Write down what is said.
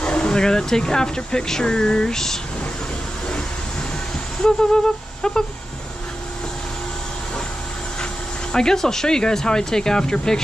I gotta take after pictures. I guess I'll show you guys how I take after pictures.